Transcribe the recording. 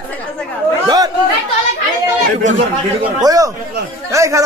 ধর। ওই। এই।